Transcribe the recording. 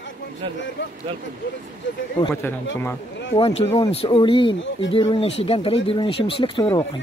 مثلا أنتم ونطلبوا المسؤولين يديروا لنا شي قنطرة، يديروا لنا شي مسلك طرقي.